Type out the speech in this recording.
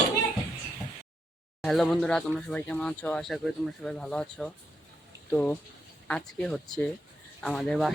Hello বন্ধুরা, তোমরা সবাই কেমন আছো? আশা করি তোমরা সবাই ভালো আছো। তো আজকে হচ্ছে আমাদের।